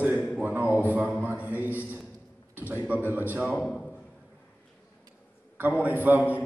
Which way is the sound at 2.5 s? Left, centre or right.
Right.